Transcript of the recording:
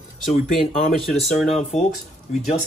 So we paying homage to the Suriname folks. We just